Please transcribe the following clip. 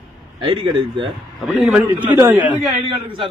ID card இருக்கு sir. அப்படி நீங்க டிக்கெட் வாங்க. ஐடி கார்டு இருக்கு சார்.